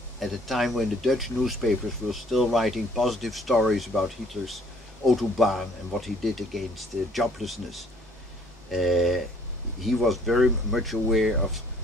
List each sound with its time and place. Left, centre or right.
0.2 s speech: centre